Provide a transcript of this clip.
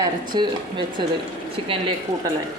അരച്ച് വെച്ചത് ചിക്കനിലേക്ക് കൂട്ടല്ലേ.